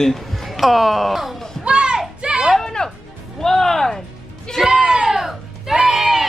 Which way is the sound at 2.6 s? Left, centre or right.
Centre.